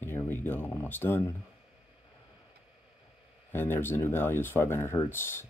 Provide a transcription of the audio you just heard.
Here we go, almost done. And there's the new values, 500 hertz.